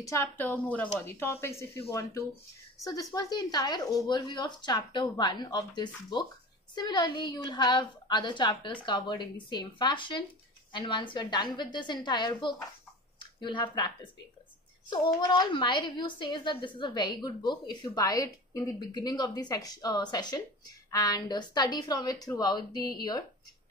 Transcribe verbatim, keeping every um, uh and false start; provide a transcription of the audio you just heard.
Chapter, more about the topics if you want to. So this was the entire overview of chapter one of this book. Similarly, you'll have other chapters covered in the same fashion. And once you're done with this entire book, you'll have practice papers. So overall, my review says that this is a very good book if you buy it in the beginning of the sec- uh, session and uh, study from it throughout the year.